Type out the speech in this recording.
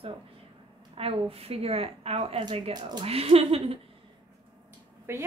So I will figure it out as I go. But yeah.